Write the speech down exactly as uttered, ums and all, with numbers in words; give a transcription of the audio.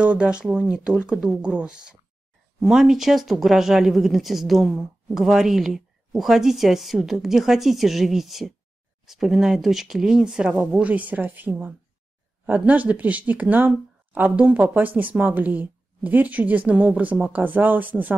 Дошло не только до угроз. Маме часто угрожали выгнать из дома. Говорили: «Уходите отсюда, где хотите, живите», вспоминает дочь келейницы раба Божия Серафима. Однажды пришли к нам, а в дом попасть не смогли. Дверь чудесным образом оказалась на